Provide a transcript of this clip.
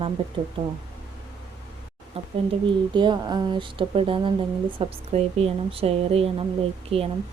പറ്റും കേട്ടോ. അപ്പോൾ എന്റെ വീഡിയോ ഇഷ്ടപ്പെടുകയെന്നുണ്ടെങ്കിൽ സബ്സ്ക്രൈബ് ചെയ്യണം, ഷെയർ ചെയ്യണം, ലൈക്ക് ചെയ്യണം.